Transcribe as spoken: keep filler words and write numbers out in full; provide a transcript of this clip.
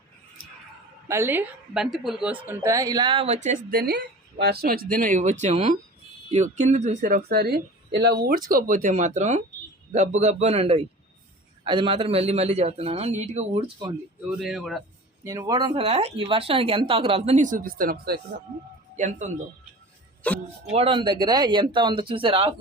మళ్ళీ బంతి పూలు కోసుకుంటా ఇలా వచ్చేసిద్దని, వర్షం వచ్చిద్దని వచ్చాము. ఇ- కింద చూసారు ఒకసారి, ఇలా ఊడ్చుకోకపోతే మాత్రం గబ్బు గబ్బు అని ఉండవు. అది మాత్రం మళ్ళీ మళ్ళీ చెబుతున్నాను, నీట్గా ఊడ్చుకోండి ఎవరైనా కూడా. నేను ఊడను కదా, ఈ వర్షానికి ఎంత ఆకు రాలుతుందో నేను చూపిస్తాను ఒకసారి. ఇక్కడ ఎంత ఉందో, ఊడని దగ్గర ఎంత ఉందో చూసారు ఆకు.